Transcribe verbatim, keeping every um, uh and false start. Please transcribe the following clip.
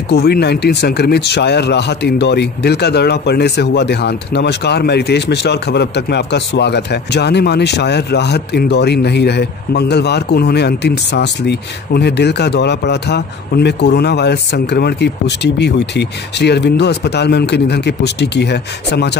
Covid उन्नीस संक्रमित शायर राहत इंदौरी दिल का दौरा पड़ने से हुआ देहांत। नमस्कार, मैं रितेश मिश्रा और खबर अब तक में आपका स्वागत है। जाने माने शायर राहत इंदौरी नहीं रहे। मंगलवार को उन्होंने अंतिम सांस ली। उन्हें दिल का दौरा पड़ा था। उनमें कोरोना वायरस संक्रमण की पुष्टि भी हुई थी। श्री अरविंदो अस्पताल में उनके निधन की पुष्टि की है। समाचार।